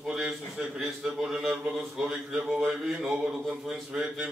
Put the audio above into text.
Господи Иисусе Христе, Боже наш, благослови хлеб ovaj i vino ovo Duhom Tvojim Svetim.